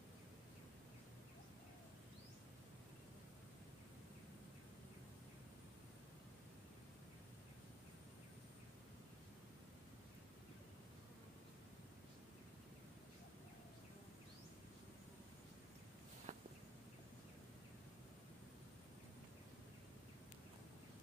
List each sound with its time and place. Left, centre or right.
16.3 s walk: right